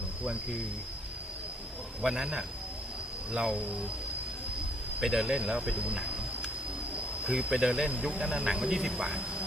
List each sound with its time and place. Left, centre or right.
2.0 s speech: centre
4.9 s speech: centre